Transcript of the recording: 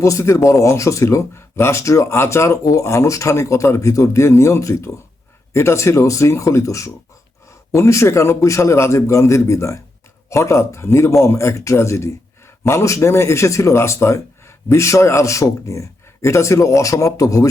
উপস্থিতির বড় অংশ ছিল রাষ্ট্রীয় আচার ও আনুষ্ঠানিকতার ভিতর দিয়ে নিয়ন্ত্রিত। এটা ছিল শৃঙ্খলিত শোক। 1991 সালে রাজীব গান্ধীর বিদায়, হঠাৎ নির্মম এক ট্র্যাজেডি। মানুষ নেমে এসেছিল রাস্তায় বিস্ময় আর শোক নিয়ে। এটা ছিল অসমাপ্ত ভবিষ্যৎ।